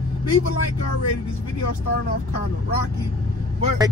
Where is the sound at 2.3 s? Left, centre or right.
Left.